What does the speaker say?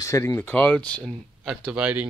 Setting the codes and activating.